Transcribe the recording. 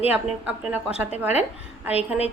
দিয়ে আপনারা কষাতে পারেন। আর এখানে।